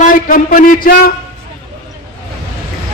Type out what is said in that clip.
कंपनीच्या.